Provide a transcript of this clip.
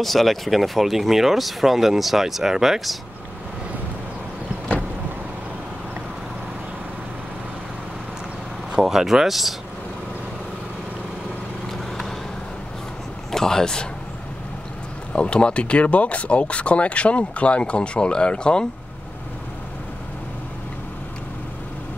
Electric and folding mirrors, front and sides airbags. Four headrests. Car has automatic gearbox, aux connection, climate control, aircon.